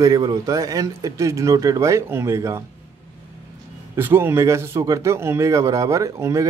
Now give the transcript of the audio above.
Variable होता है and it is denoted by omega. इसको ओमेगा से शो करते हैं। ओमेगा बराबर, ओमेगा।